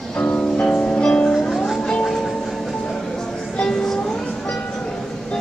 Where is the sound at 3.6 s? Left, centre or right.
Centre.